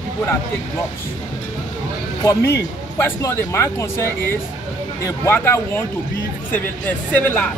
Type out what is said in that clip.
People that take drugs. For me, personally, my concern is if Boakai want to be civilized.